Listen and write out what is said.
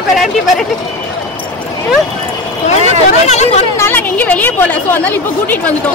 கொரோனால பிறந்தனால நாங்க எங்கேயும் வெளியே போல. சோ அதனால இப்போ கூட்டிட்டு வந்துட்டோம்.